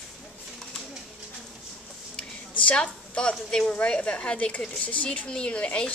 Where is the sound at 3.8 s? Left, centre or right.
Left.